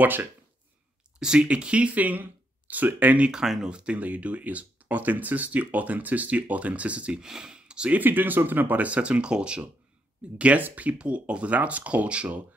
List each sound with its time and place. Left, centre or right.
1.2 s speech: centre
1.5 s speech: right
3.6 s speech: right
4.0 s speech: right
7.2 s speech: centre
7.6 s a sound: right
8.0 s speech: right